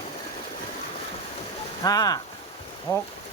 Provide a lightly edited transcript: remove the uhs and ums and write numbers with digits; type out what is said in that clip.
ห้า หก